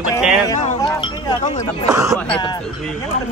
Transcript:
Mình trang. Có người tâm sự hay tâm sự riêng.